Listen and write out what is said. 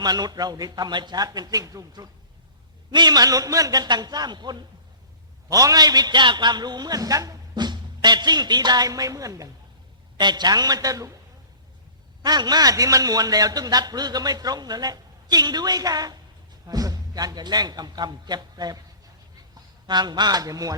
มนุษย์เรานี่ธรรมชาติเป็นสิ่งสูงสุด นี่มนุษย์เหมือนกันทั้งสามคน พ่อให้วิชาความรู้เหมือนกัน แต่สิ่งที่ได้ไม่เหมือนกัน แต่ช่างมันเถอะลูก หางหมาที่มันม้วนแล้ว ถึงดัดพรือก็ไม่ตรงนั่นแหละ จริงด้วยค่ะ อาจารย์จะแหลงกำๆ เจ็บแปลบ หางหมาจะม้วน